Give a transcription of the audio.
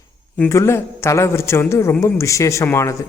இங்குள்ள தல விருட்சம் ரொம்ப விசேஷமானது.